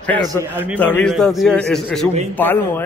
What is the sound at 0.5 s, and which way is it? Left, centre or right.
Speech, centre.